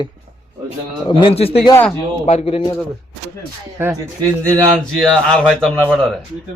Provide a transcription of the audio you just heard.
Main switch থেকে বাইর করে নিয়ে যাবে। হ্যাঁ। 3 দিন আনছি, আর পাইতাম না বাটারে।